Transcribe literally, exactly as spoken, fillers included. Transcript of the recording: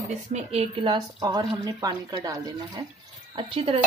इसमें एक गिलास और हमने पानी का डाल देना है। अच्छी तरह।